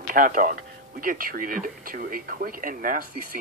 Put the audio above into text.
CatDog, we get treated to a quick and nasty scene.